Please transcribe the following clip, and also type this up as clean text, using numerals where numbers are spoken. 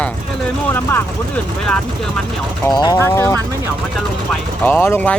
ก็เลยโม่ลำบากกว่าคนอื่นเวลาที่เจอมันเหนียว อ๋อ แต่ถ้าเจอมันไม่เหนียวมันจะลงไว อ๋อลงไว